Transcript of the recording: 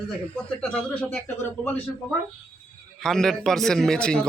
দেখেন, প্রত্যেকটা চাদরের সাথে একটা করে কোলবালিশের cover. 100% matching.